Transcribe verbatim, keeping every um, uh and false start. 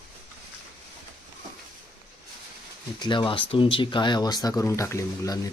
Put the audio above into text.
इथल्या वास्तूंची काय अवस्था करून टाकली मुघलांनी.